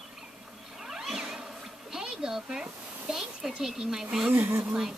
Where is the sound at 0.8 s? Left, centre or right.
Centre.